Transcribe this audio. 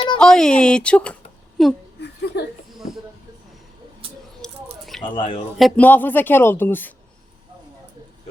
Ay çok. Vallahi yoruldum. Hep muhafazakar oldunuz.